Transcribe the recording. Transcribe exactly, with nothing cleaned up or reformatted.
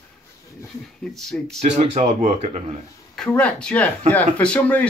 It's, it's uh, Just looks hard work at the minute. Correct, yeah, yeah. For some reason.